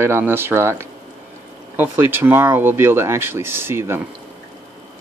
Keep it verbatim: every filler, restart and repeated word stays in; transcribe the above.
Right on this rock. Hopefully tomorrow we'll be able to actually see them.